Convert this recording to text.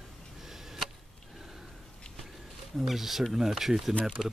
Well, there's a certain amount of truth in that, but a